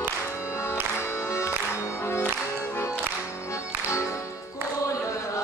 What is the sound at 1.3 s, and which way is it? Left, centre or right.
Music, left.